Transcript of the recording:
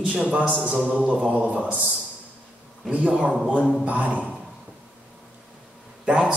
Each of us is a little of all of us. We are one body. That's